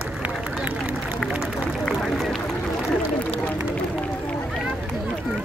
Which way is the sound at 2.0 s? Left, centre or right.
Centre.